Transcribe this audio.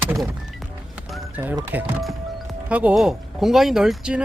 아이고. 자, 이렇게 하고 공간이 넓지는.